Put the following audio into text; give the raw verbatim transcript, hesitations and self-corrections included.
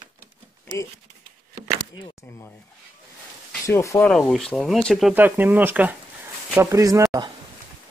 И, и снимаем. Все, фара вышла. Значит, вот так немножко капризно.